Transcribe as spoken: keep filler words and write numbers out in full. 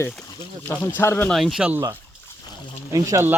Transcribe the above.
তখন ছাড়বে না ইনশাল্লাহ, ইনশাল্লাহ।